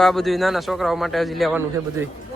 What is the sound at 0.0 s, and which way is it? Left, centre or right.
Speech, centre.